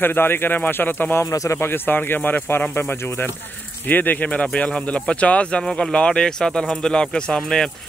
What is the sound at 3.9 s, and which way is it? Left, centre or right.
Speech, left.